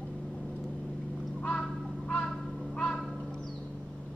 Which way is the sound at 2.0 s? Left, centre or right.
Left.